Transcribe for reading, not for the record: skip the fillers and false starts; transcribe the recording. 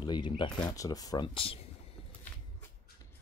Leading back out to the front.